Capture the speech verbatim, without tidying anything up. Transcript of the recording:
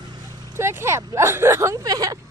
ช่วยแคปแล้วลงเฟซ